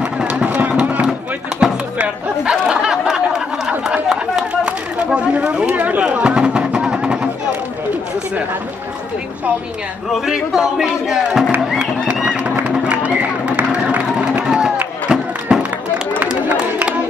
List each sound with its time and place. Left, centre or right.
0.0 s run: centre
2.0 s chatter: centre
10.1 s speech: centre
12.3 s music: centre
14.4 s a sound: centre
15.0 s music: centre
16.3 s chatter: centre